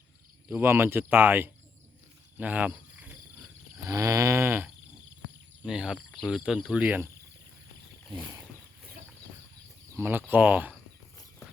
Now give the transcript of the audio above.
หรือว่ามันจะตาย นะครับ นี่ครับคือต้นทุเรียน นี่ มะละกอ